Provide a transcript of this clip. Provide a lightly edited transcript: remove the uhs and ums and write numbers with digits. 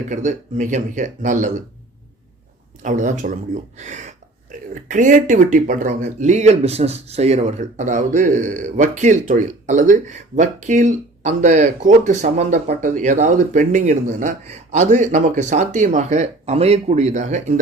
இருக்கிறது மிக மிக நல்லது, அவ்வளோதான் சொல்ல முடியும். க்ரியேட்டிவிட்டி பண்ணுறவங்க, லீகல் பிஸ்னஸ் செய்கிறவர்கள், அதாவது வக்கீல் தொழில் அல்லது வக்கீல் அந்த கோர்ட்டு சம்மந்தப்பட்டது ஏதாவது பெண்டிங் இருந்ததுன்னா அது நமக்கு சாத்தியமாக அமையக்கூடியதாக இந்த.